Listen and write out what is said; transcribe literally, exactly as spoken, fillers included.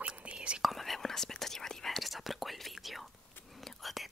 Quindi, siccome avevo un'aspettativa diversa per quel video, ho detto.